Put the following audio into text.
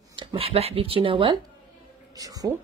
مرحبا حبيبتي نوال. شوفوا.